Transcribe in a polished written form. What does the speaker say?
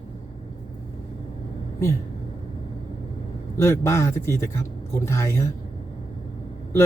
เนี่ย เลิกบ้าสักทีเถอะครับ คนไทยฮะ